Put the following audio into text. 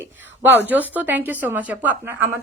Wow, জোস তো, thank you so much আপু। আপনার আমাদের।